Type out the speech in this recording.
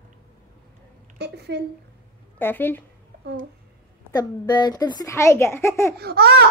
اقفل. اقفل. آه. طب انت نسيت حاجة. آه.